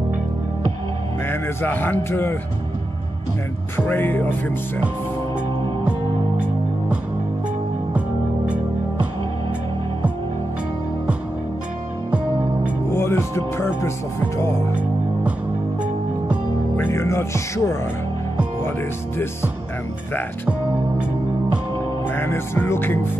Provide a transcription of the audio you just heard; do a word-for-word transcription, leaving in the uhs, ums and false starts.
Man is a hunter and prey of himself. What is the purpose of it all? When you're not sure what is this and that. Man is looking for.